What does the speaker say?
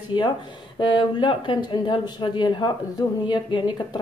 ولا كانت عندها البشرة ديالها الدهنية يعني.